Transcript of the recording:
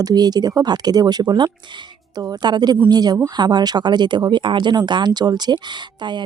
ধুয়ে এই যে দেখো ভাত খেতে বসে পড়লাম। তো তাড়াতাড়ি ঘুমিয়ে যাব, আবার সকালে যেতে হবে। আর যেন গান চলছে তাই।